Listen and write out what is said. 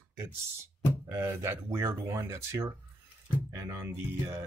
It's that weird one that's here. And on the